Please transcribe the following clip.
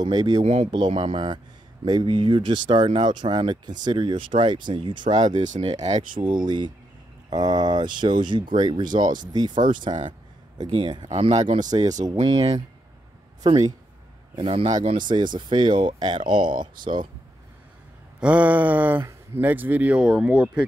Maybe it won't blow my mind. Maybe you're just starting out trying to consider your stripes and you try this and it actually shows you great results the first time. Again, I'm not going to say it's a win for me, and I'm not going to say it's a fail at all. So next video or more pictures.